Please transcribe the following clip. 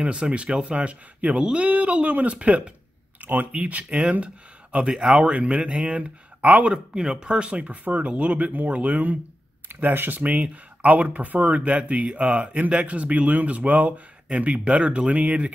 Is semi-skeletonized. You have a little luminous pip on each end of the hour and minute hand. I would have, you know, personally preferred a little bit more lume. That's just me. I would have preferred that the indexes be lumed as well and be better delineated.